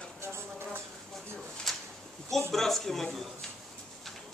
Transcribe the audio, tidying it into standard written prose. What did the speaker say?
Под братские могилы.